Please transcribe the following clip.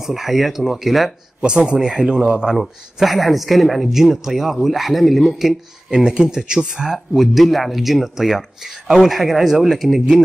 حيات وكلاب، وصنف يحلون ويضعنون. فإحنا هنتكلم عن الجن الطيار والاحلام اللي ممكن انك انت تشوفها وتدل على الجن الطيار. أول حاجة أنا عايز أقول لك ان الجن